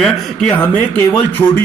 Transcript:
है कि हमें केवल छोटी।